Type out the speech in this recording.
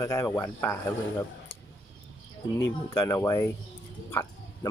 ล้ายๆแบบหวานป่าครับเพื่อนครับ นิ่มๆเหมือนกันเอาไว้ ผัดน้ำ